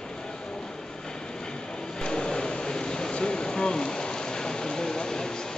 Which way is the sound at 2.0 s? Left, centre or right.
Left.